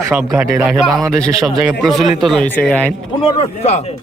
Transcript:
সব ঘাটে রাখে। বাংলাদেশের সব জায়গায় প্রচলিত রয়েছে এই আইন। 1500।